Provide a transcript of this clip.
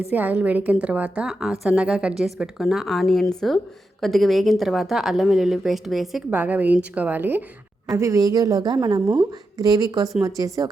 Oil వేడెక్కిన తర్వాత సన్నగా కట్ చేసి పెట్టుకున్న ఆనియన్స్ కొద్దిగా వేగిన తర్వాత అల్లం వెల్లుల్లి పేస్ట్ వేసి బాగా వేయించుకోవాలి. అవి వేగేలోగా మనము గ్రేవీ కోసం వచ్చేసి ఒక